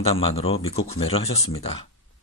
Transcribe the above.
상담만으로 믿고 구매를 하셨습니다.